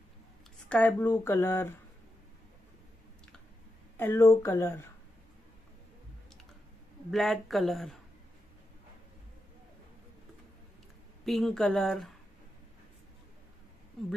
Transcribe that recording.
Sky blue colour, yellow colour, black colour, pink colour.